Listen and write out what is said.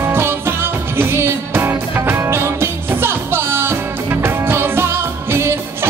'Cause I'm here. No need to suffer, 'cause I'm here.